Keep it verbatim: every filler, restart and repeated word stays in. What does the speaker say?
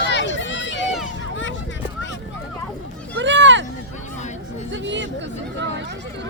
Вперед! Завітка, забрала, що ж ти?